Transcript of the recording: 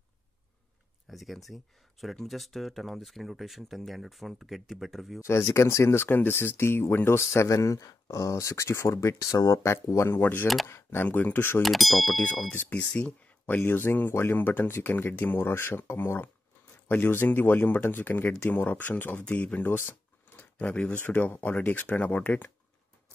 As you can see. So let me just turn on the screen rotation, turn the Android phone to get the better view. So as you can see in the screen, this is the Windows 7 64-bit server pack 1 version, and I'm going to show you the properties of this PC. While using volume buttons, you can get the more option, more. While using the volume buttons, you can get the more options of the Windows. In my previous video, I've already explained about it.